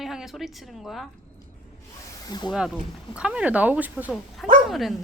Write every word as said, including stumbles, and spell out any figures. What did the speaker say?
향해 소리치는 거야? 뭐야 너? 카메라 나오고 싶어서 환장을 했네.